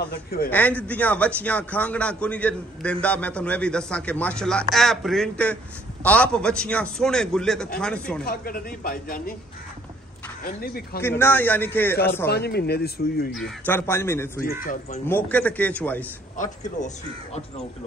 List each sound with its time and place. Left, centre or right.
0.5 s a man's voice: centre
8.3 s speech: left
10.4 s speech: left
11.0 s speech: centre
12.3 s speech: left
13.3 s speech: centre
14.6 s speech: left
15.0 s a man's voice: centre
16.6 s speech: left